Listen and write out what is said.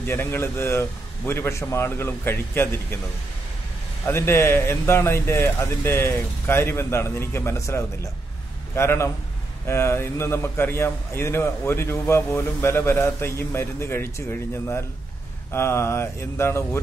ജനങ്ങളിത് ഭൂരിപക്ഷം ആളുകളും കഴിക്കാതിരിക്കുന്നത്? അതിൻ്റെ എന്താണ് അതിൻ്റെ കാര്യം എന്താണെന്ന് എനിക്ക് മനസ്സിലാകുന്നില്ല. കാരണം ഇന്ന് നമുക്കറിയാം, ഇതിന് ഒരു രൂപ പോലും വില വരാത്ത ഈ മരുന്ന് കഴിച്ചു കഴിഞ്ഞെന്നാൽ എന്താണ്?